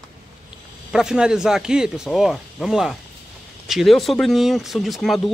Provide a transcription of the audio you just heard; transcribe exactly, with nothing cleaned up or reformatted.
Pra finalizar aqui, pessoal, ó, vamos lá. Tirei o sobrininho, que são discos maduros.